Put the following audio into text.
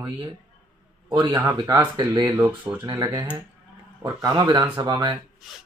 हुई है और यहाँ विकास के लिए लोग सोचने लगे हैं। और कामां विधानसभा में।